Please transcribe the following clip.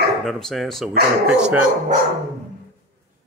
You know what I'm saying? So we're gonna fix that.